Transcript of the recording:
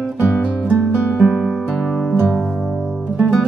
(no speech)